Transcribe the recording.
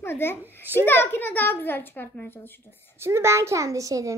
Hadi. Bir dahakine daha güzel çıkartmaya çalışırız. Şimdi ben kendi şeylerimi